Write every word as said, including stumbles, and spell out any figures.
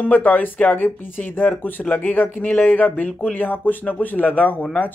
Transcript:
तुम बताओ इसके आगे पीछे इधर कुछ लगेगा कि नहीं लगेगा? बिल्कुल यहाँ कुछ ना कुछ लगा होना।